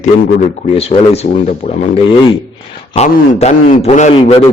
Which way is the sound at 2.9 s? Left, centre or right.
Left.